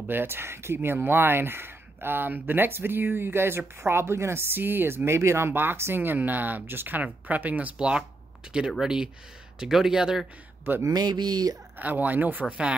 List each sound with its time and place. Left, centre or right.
0.1 s speech: right; by 10.2 s centre
10.8 s speech: right
11.8 s speech: right